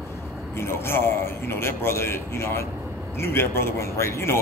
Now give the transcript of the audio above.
You know, you know, that brother, you know, I knew that brother wasn't right. You know,